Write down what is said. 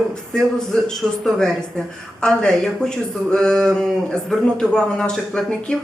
В силу з 6 вересня. Але я хочу звернути увагу наших платників.